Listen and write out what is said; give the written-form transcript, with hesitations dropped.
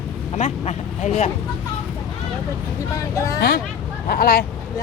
เอาไหมมาให้เลือก ที่บ้านก็ได้ ฮะอะไร